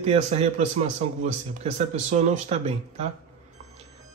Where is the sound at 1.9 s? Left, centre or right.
Centre.